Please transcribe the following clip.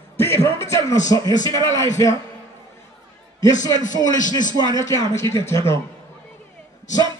People, let me tell you something. You see that life here? You see when foolishness go on, you can't make it get you down. Sometimes.